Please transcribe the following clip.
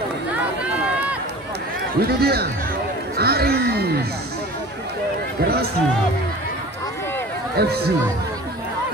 Ini dia Aris Grasi FC.